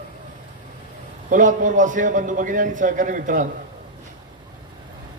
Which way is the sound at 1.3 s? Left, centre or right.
Right.